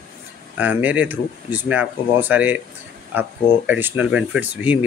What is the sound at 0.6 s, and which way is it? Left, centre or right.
Speech, centre.